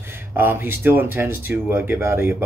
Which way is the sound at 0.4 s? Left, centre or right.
Right.